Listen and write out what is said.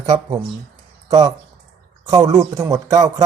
ครับผมก็ เข้ารูดไปทั้งหมด 9 ครั้ง